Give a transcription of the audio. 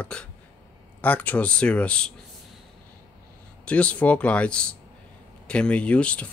Actros series. These fog lights can be used